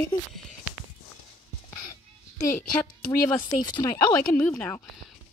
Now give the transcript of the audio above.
They kept three of us safe tonight. Oh, I can move now.